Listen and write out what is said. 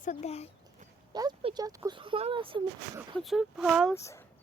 За день. Я спочатку зламала собі оцей палець.